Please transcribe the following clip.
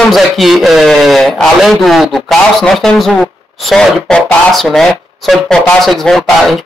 Temos aqui, além do cálcio, nós temos o sódio, potássio, né? Sódio e potássio, eles vão estar, a gente